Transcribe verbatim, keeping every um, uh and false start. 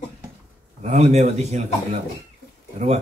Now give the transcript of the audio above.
Rang me wa di khen ka la. Rwa.